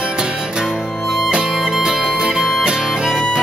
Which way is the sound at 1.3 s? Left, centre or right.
Centre.